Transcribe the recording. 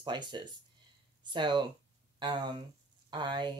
Spices. So I